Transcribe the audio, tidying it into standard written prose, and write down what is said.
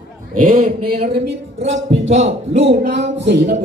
เทพเนรมิตรับผิดชอบลูกน้ำสีน้ำ